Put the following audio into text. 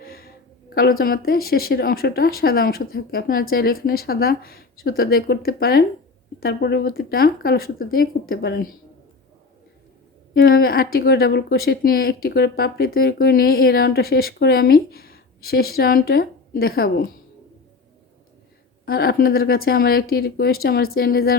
কালো জামাতে শেষের অংশটা সাদা অংশ থাকে। আপনারা চাইলে এখানে সাদা সুতা দিয়ে করতে পারেন, তার পরবর্তীটা কালো সুতা দিয়ে করতে পারেন। এভাবে 8টি করে ডাবল ক্রোশেট নিয়ে একটি করে পাপড়ি তৈরি করে নিয়ে এই রাউন্ডটা শেষ করে আমি শেষ রাউন্ডটা দেখাবো। আর আপনাদের কাছে আমার একটি রিকোয়েস্ট, আমার চ্যানেলে যারা